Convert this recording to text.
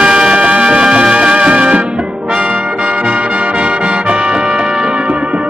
(no speech)